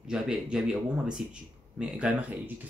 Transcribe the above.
جابي أبوه بس يبكي، قال ما يجيك.